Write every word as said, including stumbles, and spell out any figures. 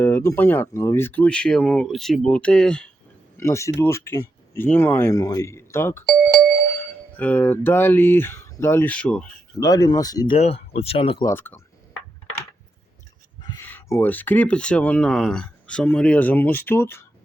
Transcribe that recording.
Ну, понятно, відкручуємо ці болти на сідушки, знімаємо її. Так? Е, Далі, далі що? Далі у нас іде оця накладка. Ось, кріпиться вона саморезом ось тут.